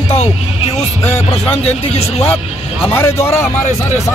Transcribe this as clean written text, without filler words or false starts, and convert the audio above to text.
हूँ कि उस परशुराम जयंती की शुरुआत हमारे द्वारा हमारे सारे।